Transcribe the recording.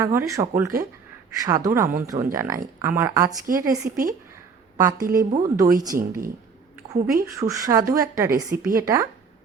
রান্নাঘরে সকলকে সাদর আমন্ত্রণ জানাই। আমার আজকের রেসিপি পাতিলেবু দই চিংড়ি। খুবই সুস্বাদু একটা রেসিপি এটা।